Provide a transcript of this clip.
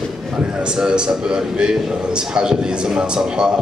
معناها ça peut arriver، حاجة اللي لازمنا نصلحوها.